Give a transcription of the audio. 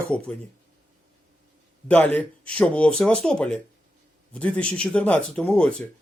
Захоплені. Далі, що було в Севастополі в 2014 році?